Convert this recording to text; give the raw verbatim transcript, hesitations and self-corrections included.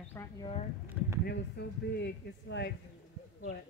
Front yard, and it was so big. It's like what?